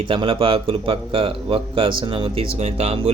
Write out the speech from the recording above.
తమలపాకులు, పక్క, వక్క, సున్నము తీసుకుని తాంబూలం.